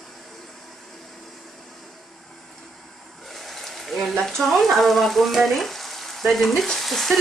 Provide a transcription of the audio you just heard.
ይኸውላችሁ አሁን አበባ ጎመኔ በድንች ብስል።